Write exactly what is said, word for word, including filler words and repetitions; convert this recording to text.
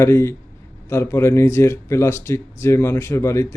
গাড়ি, তারপরে নিজের প্লাস্টিক যে মানুষের বাড়িতে।